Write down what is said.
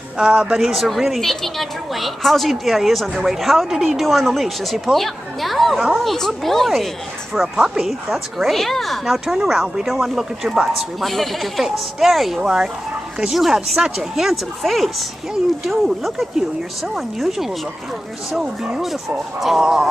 But he's a really... Thinking underweight. How's he? Yeah, he is underweight. How did he do on the leash? Does he pull? Yeah, no. Oh, good really boy. Good. For a puppy, that's great. Yeah. Now turn around. We don't want to look at your butts. We want to look at your face. There you are. Because you have such a handsome face. Yeah, you do. Look at you. You're so unusual looking. You're so beautiful. Aw.